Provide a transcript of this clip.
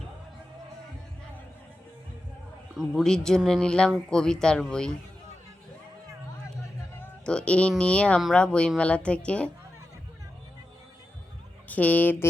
বুড়ির জন্য নিলাম কবিতার বই। তো এই নিয়ে আমরা বইমেলা থেকে খেয়ে।